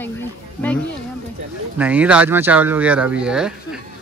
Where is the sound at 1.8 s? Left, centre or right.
Centre.